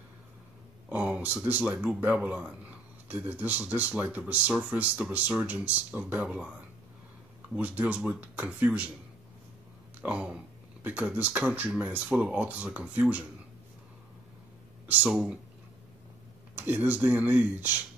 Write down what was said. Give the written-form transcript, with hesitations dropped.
So this is like New Babylon. This is like the resurface, the resurgence of Babylon, which deals with confusion. Because this country, man, is full of altars of confusion. So in this day and age,